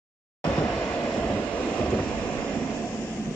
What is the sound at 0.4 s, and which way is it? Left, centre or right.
Vehicle, left.